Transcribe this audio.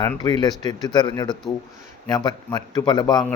ഞാൻ real estate തിരഞ്ഞെടുത്തു. ഞാൻ മറ്റു പല ഭാഗങ്ങളിലും.